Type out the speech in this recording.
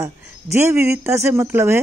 जैव विविधता से मतलब है।